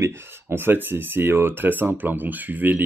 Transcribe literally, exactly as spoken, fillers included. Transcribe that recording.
Mais en fait, c'est, c'est, euh, très simple, hein. Vous suivez les